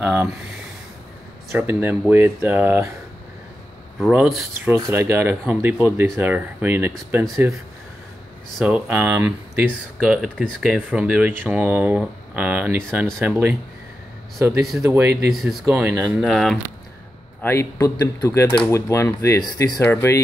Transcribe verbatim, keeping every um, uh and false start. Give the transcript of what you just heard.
Um, strapping them with uh, rods, rods that I got at Home Depot. These are very inexpensive. So um, this got this came from the original uh, Nissan assembly. So this is the way this is going, and um, I put them together with one of these. These are very